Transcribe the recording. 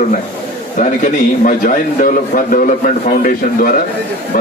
ఉన్నాయి. దానికని మా joint for development foundation ద్వారా.